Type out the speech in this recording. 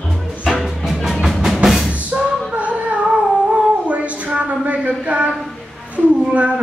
Somebody always trying to make a god fool out of.